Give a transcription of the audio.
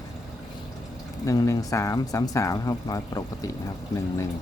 11333ครับรอยปกตินะครับ11